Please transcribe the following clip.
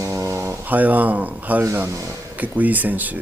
ハイワン、ハルラの結構いい選手。